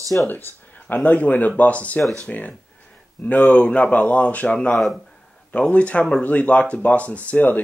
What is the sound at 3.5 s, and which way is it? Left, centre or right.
Speech, left.